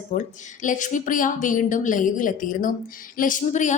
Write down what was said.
ലക്ഷ്മിപ്രിയ വീണ്ടും ലൈവിലെത്തിയിരുന്നു. ലക്ഷ്മിപ്രിയ.